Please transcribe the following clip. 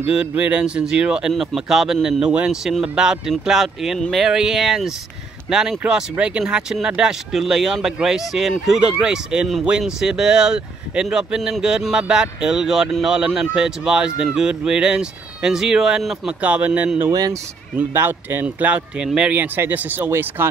Good riddance and zero end of Macabin and no ends in about in cloud in Marianne's. Down and cross, breaking hatch and a dash to lay on by grace in Kudo Grace in Wincible. In dropping and good my bat, ill God and all and pitch bars, then good riddance and zero end of Macabin and no ends in about and cloud in Marianne. Say this is always con.